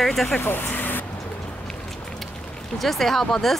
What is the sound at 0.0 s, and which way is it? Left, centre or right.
Speech, centre.